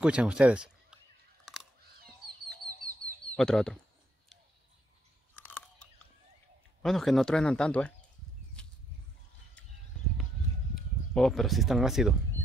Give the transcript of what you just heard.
Escuchen ustedes. Otro, otro. Bueno, que no truenan tanto. Oh, pero sí están ácidos.